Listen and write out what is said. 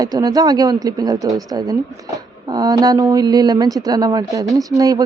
ಆಯಿತು ಅನ್ನೋದು ಹಾಗೆ ಒಂದು ಕ್ಲಿಪ್ಪಿಂಗಲ್ಲಿ ತೋರಿಸ್ತಾ ಇದ್ದೀನಿ. ನಾನು ಇಲ್ಲಿ ಲೆಮನ್ ಚಿತ್ರಾನ್ನ ಮಾಡ್ತಾ ಇದ್ದೀನಿ. ಸುಮ್ಮನೆ ಇವಾಗ.